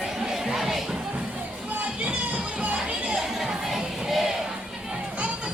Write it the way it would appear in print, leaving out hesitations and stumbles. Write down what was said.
உருவாக்கிடு, உருவாக்கிடு.